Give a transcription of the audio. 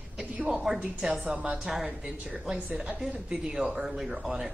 If you want more details on my tire adventure, like I said, I did a video earlier on it.